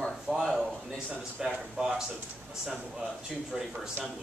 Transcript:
File, and they sent us back a box of tubes ready for assembly.